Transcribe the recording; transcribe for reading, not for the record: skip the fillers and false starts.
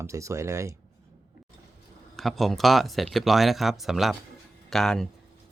สวยๆเลย ครับผมก็เสร็จเรียบร้อยนะครับสำหรับการ